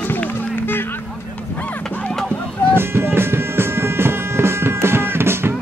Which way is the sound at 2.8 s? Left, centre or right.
Right.